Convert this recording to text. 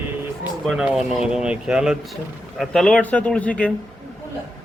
શું બનાવવાનું હોય તમને ખ્યાલ જ છે. આ તલવટ છે તુલસી કે?